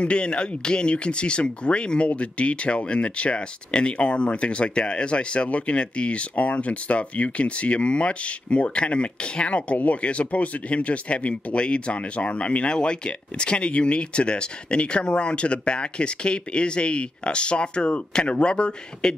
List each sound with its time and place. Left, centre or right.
0.0 s speech: left